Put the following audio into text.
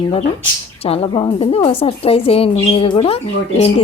అందరూ చాలా బాగుంటుంది. ఒకసారి ట్రై చేయండి మీరు కూడా. ఏంటి.